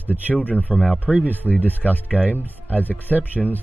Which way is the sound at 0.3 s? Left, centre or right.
Left.